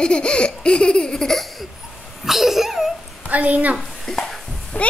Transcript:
Alina.